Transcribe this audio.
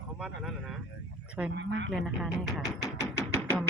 สวยมากๆเลยนะคะนี่ค่ะ รวม